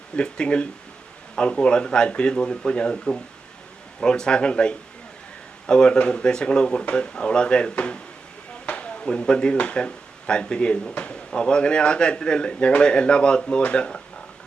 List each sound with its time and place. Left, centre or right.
0.2 s speech: centre